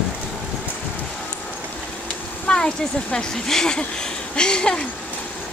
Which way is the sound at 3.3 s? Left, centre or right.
Centre.